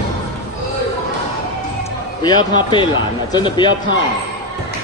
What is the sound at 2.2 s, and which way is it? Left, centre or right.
A man's voice, centre.